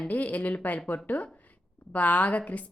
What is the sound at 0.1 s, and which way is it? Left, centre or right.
A woman's voice, left.